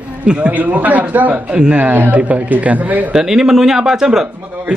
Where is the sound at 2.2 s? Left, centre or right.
Right.